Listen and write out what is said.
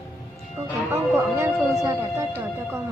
Con cảm ơn cô Ẩn Anh Phương Sao đã tài trợ cho con.